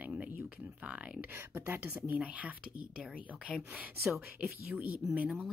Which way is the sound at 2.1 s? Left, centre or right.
Centre.